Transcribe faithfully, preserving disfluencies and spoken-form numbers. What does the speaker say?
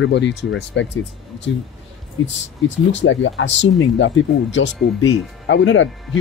Everybody to respect it. It, it's, it looks like you're assuming that people will just obey. And we know that.